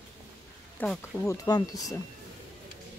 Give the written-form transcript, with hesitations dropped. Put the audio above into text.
Так, вот вантусы.